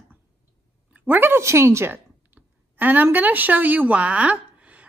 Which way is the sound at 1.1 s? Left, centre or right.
Right.